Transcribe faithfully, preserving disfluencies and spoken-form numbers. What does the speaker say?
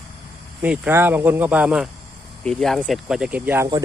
มีดพระบางคนก็พามา กรีดยางเสร็จกว่าจะเก็บยางก็